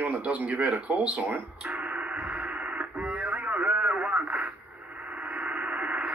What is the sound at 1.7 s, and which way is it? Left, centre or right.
Radio, right.